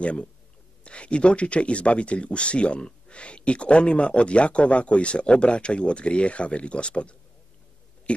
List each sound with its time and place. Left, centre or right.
0.0 s speech: left